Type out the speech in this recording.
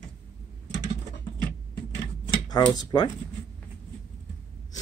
Power supply.